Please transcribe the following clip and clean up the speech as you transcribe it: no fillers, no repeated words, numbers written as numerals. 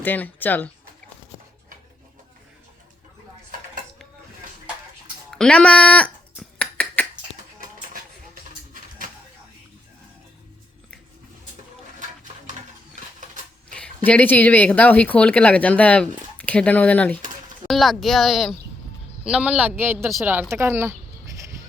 نیں۔ چل نما۔ جیہڑی چیز ویکھدا، اوہی کھول کے لگ جاندا اے کھیڈن اوہدے نال ای۔ لگ گیا اے، نمن لگ گیا ایدھر شرارت کرن۔